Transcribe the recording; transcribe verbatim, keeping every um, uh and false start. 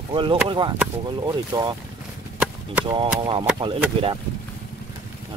Có cái lỗ đấy các bạn, có cái lỗ thì cho mình cho vào móc vào lưỡi lục thì đẹp.